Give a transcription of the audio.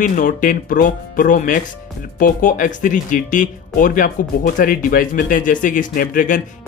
Note 10 Pro, Pro Max, Poco X3 GT और भी आपको बहुत सारे डिवाइस मिलते हैं, जैसे कि स्नैपड्रैगन।